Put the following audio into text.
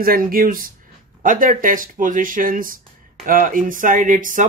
And gives other test positions inside its.